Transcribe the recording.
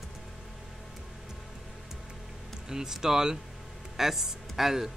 Install SL.